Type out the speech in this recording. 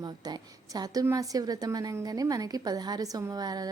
అవుతాయి. చాతుర్మాస్య వ్రతం అనగానే మనకి 16 సోమవారాల.